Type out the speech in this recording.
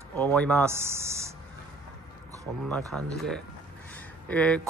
思います。こんな感じで、